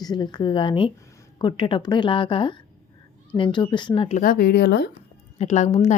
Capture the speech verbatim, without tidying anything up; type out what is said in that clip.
Silk కానీ కుట్టేటప్పుడు ఇలాగా నేను చూపిస్తున్నట్లుగా వీడియోలో ఇట్లా ముందు.